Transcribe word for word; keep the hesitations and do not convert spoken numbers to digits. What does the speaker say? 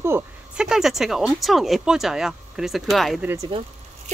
색깔 자체가 엄청 예뻐져요. 그래서 그 아이들을 지금.